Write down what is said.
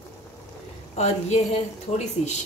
और ये है थोड़ी सी।